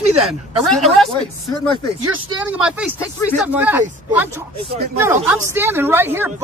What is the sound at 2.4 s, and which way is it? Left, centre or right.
A woman's voice, centre.